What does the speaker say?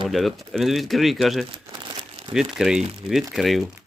Гуляв. А він: "Відкрий", каже. Відкрий, відкрив.